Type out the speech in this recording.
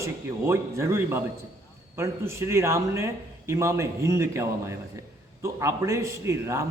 શકીએ, હોય, જરૂરી બાબત છે, પરંતુ શ્રી રામને ઇમામે હિન્દ કહેવામાં આવ્યા છે. તો આપણે શ્રી રામ.